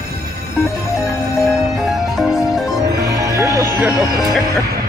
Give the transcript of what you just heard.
You're doing good over there.